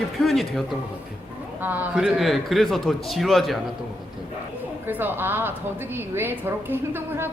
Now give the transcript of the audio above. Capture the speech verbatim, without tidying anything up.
표현이 되었던 것 같아요. 아, 맞아요. 그래, 예, 그래서 더 지루하지 않았던 것 같아요. 그래서 아, 저들이 왜 저렇게 행동을 하고.